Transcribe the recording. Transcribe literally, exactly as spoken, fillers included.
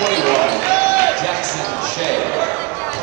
twenty-one, Jackson Shea.